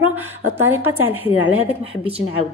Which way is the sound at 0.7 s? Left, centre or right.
Centre.